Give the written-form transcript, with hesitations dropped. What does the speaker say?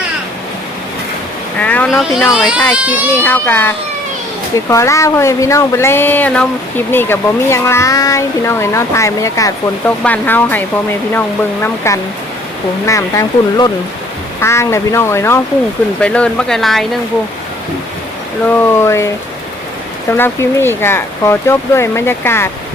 เอาเนาะพี่น้องเอ้ย ท้ายคลิปนี้เฮากะสิขอลาพ่อแม่พี่น้องไปแล้วเนาะ คลิปนี้ก็บ่มีหยังหลายพี่น้องเอ้ยเนาะ ถ่ายบรรยากาศฝนตกบ้านเฮาให้พ่อแม่พี่น้องเบิ่งนำกัน ผู้น้ำทางพุ่นล้นทางเลยพี่น้องเอ้ยเนาะ พุ่งขึ้นไปเลินบักหลายๆหนึ่งผู้ เลย สำหรับคลิปนี้ก็ขอจบด้วยบรรยากาศ